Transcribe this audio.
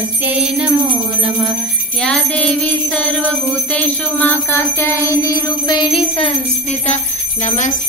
तस्यै नमो नमः। या देवी सर्वभूतेषु मा कात्यायनी रूपेण संस्थिता। नमस्ते।